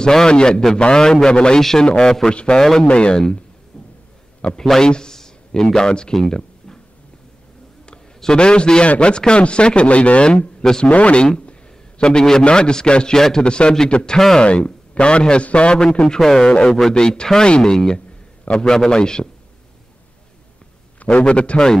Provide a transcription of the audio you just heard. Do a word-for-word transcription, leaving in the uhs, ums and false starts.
On, yet divine revelation offers fallen man a place in God's kingdom. So there's the act. Let's come secondly then, this morning, something we have not discussed yet, to the subject of time. God has sovereign control over the timing of revelation. Over the timing.